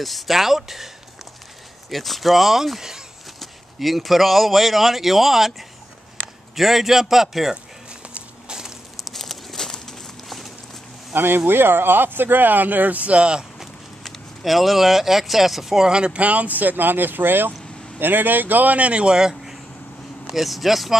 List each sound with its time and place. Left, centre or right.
0.0 s speech: centre
1.9 s speech: centre
8.1 s walk: centre
9.0 s a sound: centre
11.1 s speech: right; by 13.5 s centre
14.0 s speech: centre
15.9 s speech: right
20.2 s speech: centre